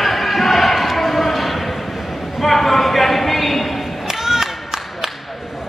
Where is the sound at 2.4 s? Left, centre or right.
Centre.